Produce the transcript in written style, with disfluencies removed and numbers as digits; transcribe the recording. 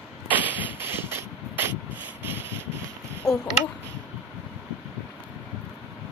ओहो।